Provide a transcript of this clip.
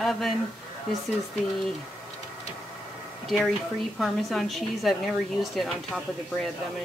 Oven. This is the dairy-free Parmesan cheese. I've never used it on top of the bread, but I'm going